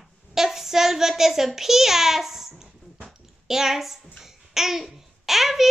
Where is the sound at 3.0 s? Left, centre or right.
Centre.